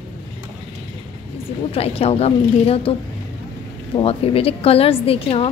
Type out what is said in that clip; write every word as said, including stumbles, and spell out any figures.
ज़रूर ट्राई किया होगा, मेरा तो बहुत फेवरेट है। कलर्स देखें आप।